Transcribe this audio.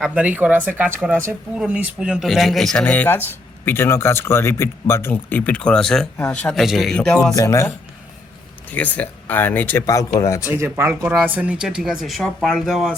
আপনার ই করা আছে, কাজ করা আছে পুরো নিচ পর্যন্ত এই যে লেহেঙ্গা স্টাইলের এখানে কাজ। পিটানো কাজ করা, repeat button repeat করা আছে। হ্যাঁ, সাথে এই যে একটু ই দেওয়া আছে উঠবে না, আপনার। ঠিক আছে। আর নিচে পাল করা আছে। এই যে পাল করা আছে নিচে, ঠিক আছে, সব পাল দেওয়া।